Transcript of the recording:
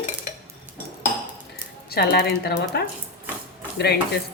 చల్లారిన తర్వాత గ్రైండ్ చేసుకో.